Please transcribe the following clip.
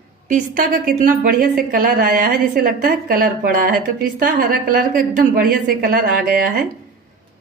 पिस्ता का कितना बढ़िया से कलर आया है, जैसे लगता है कलर पड़ा है। तो पिस्ता हरा कलर का एकदम बढ़िया से कलर आ गया है।